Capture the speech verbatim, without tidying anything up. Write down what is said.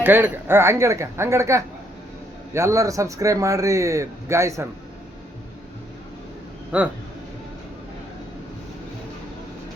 ಕೈ ಹಿಡ್ಕ, ಹಂಗೆ ಹಿಡ್ಕ, ಹಂಗೆ ಹಿಡ್ಕ. ಎಲ್ಲರೂ ಸಬ್ಸ್ಕ್ರೈಬ್ ಮಾಡ್ರಿ ಗಾಯ್ಸನ್. ಹಾಂ.